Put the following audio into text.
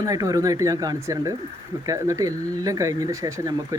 ഓരോന്നായിട്ട് ഞാൻ കാണിച്ചു തരുന്നുണ്ട്. ഓക്കെ, എന്നിട്ട് എല്ലാം കഴിഞ്ഞതിന് ശേഷം നമുക്കൊരു